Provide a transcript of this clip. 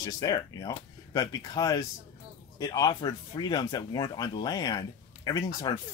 Just there, you know? But because it offered freedoms that weren't on the land, everything started.